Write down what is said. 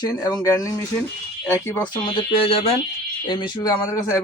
এবং grinding machine একই বক্সের মধ্যে পেয়ে যাবেন। এই মেশিনগুলো আমাদের কাছে।